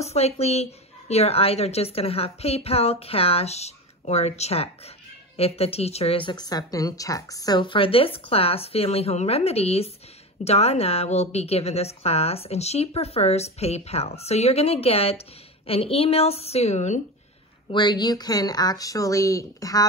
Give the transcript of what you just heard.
Most likely, you're either just gonna have PayPal, cash, or a check if the teacher is accepting checks. So for this class, Family Home Remedies, Donna will be given this class and she prefers PayPal. So you're gonna get an email soon where you can actually